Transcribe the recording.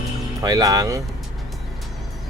ถอยหลัง